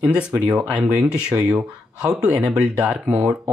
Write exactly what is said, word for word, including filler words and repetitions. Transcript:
In this video, I am going to show you how to enable dark mode.